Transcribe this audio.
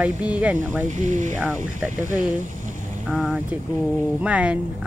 YB kan, YB, Ustaz Dere, Cikgu Man.